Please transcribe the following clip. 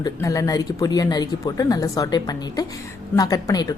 நல்லா நறுக்கி பொடியாக நறுக்கி போட்டு நல்லா சாட்டே பண்ணிவிட்டு நான் கட் பண்ணிட்டு.